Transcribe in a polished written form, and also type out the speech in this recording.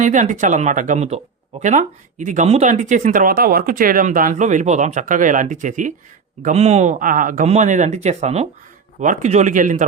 అనేది అంటించాలన్నమాట గమ్ముతో. ఓకేనా? ఇది గమ్ముతో అంటించేసిన తర్వాత వర్క్ చేయడం దాంట్లో వెళ్ళిపోదాం. చక్కగా ఇలా అంటించేసి గమ్ము అనేది అంటించేస్తాను. వర్క్ జోలికి వెళ్ళిన తర్వాత.